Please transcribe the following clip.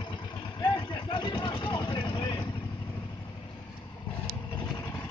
Bestia, está bien más cofre, güey.